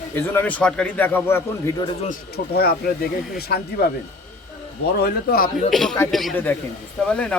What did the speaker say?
এই জন্য আমি শর্টকাটই দেখাবো এখন। ভিডিওটা যখন ছোট হয় আপনারা দেখে একটু শান্তি পাবেন, বড় হলে তো আপনারা তো কাটে কুটে দেখেন, বুঝতে পারলেন?